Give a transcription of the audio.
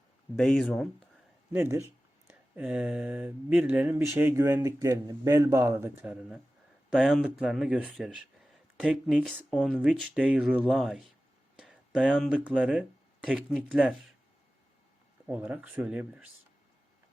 Base on nedir? Birilerinin bir şeye güvendiklerini, bel bağladıklarını, dayandıklarını gösterir. Techniques on which they rely. Dayandıkları teknikler olarak söyleyebiliriz.